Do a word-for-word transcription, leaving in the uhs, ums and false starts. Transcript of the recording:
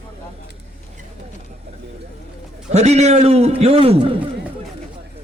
ಹದಿನೇಳು ಏಳು.